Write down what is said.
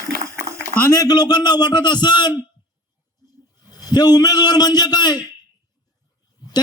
अनेक लोकांना वाटत असन हे उमेदवार म्हणजे काय?